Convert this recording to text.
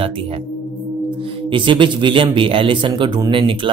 जाती है। इसी बीच विलियम भी एलिसन को ढूंढने निकला।